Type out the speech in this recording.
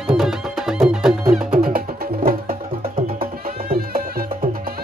(no speech)